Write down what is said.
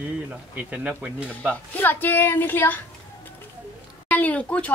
လီၤ internet ပှဲၤန့ၣ်လၢၤဘၣ်. ဟံးလီၤက့မ့ၢ်ချ့အီၤ လံနကူၣ်ဆီ